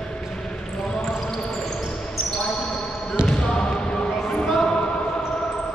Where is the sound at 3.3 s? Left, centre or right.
Centre.